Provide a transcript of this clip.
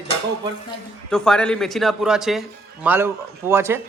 ધાબા ઉપર. તો ફાઇનલી મેથીના પૂરા છે, માલ પુવા છે.